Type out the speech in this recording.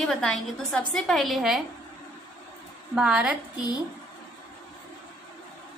बताएंगे। तो सबसे पहले है भारत की।